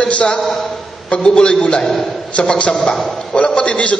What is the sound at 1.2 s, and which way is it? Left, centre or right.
A man's voice, left.